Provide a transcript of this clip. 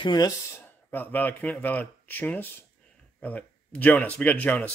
Valanciunas. Jonas. We got Jonas.